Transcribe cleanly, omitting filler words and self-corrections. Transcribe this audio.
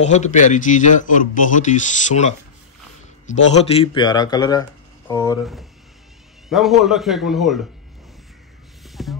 बहुत प्यारी चीज़ है और बहुत ही सोहना, बहुत ही प्यारा कलर है। और मैम होल्ड रखियो एक मिनट, होल्ड।